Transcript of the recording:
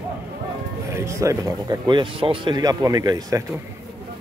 É isso aí, pessoal. Qualquer coisa é só você ligar pro amigo aí, certo?